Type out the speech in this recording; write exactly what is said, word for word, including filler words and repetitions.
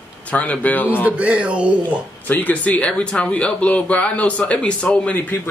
Turn the bell on. Use the bell. So you can see every time we upload, bro. I know so it be so many people.